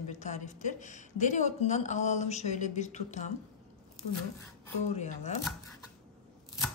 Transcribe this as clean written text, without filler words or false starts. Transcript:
Bir tariftir. Dereotundan alalım şöyle bir tutam. Bunu doğrayalım.